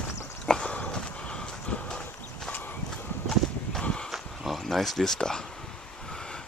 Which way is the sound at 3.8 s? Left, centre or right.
Centre.